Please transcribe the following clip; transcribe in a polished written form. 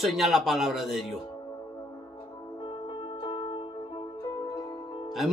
Enseñar la palabra de Dios. Hay